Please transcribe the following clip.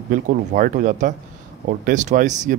बिल्कुल वाइट हो जाता है और टेस्ट वाइज ये।